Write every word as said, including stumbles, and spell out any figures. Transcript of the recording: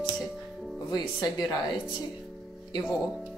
Вы собираете его.